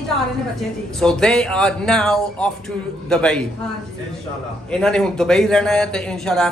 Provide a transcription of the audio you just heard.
جا رہے نیں بچے جی۔ So they are now off to Dubai. ہاں جی۔ ایہناں نے ہن دبئی رہنا ہے تے انشاءاللہ۔